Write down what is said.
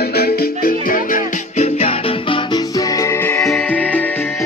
Ke kanan manis.